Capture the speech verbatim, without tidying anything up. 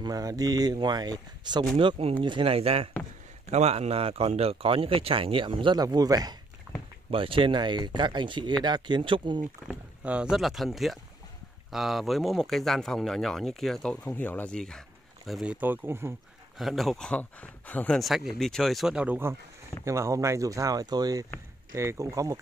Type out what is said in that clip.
Mà đi ngoài sông nước như thế này ra, các bạn còn được có những cái trải nghiệm rất là vui vẻ. Bởi trên này các anh chị đã kiến trúc rất là thân thiện. À, với mỗi một cái gian phòng nhỏ nhỏ như kia tôi cũng không hiểu là gì cả, bởi vì tôi cũng đâu có ngân sách để đi chơi suốt đâu, đúng không? Nhưng mà hôm nay dù sao thì tôi thì cũng có một.